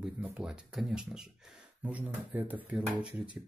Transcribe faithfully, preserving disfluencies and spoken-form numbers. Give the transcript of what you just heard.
быть на плате. Конечно же, нужно это в первую очередь и